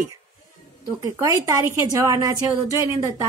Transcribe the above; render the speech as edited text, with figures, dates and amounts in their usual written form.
તો કે કઈ તારીખે જવાના છે? તો જો એની અંદર.